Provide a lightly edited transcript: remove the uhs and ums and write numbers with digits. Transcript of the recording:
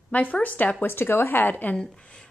My first step was to go ahead and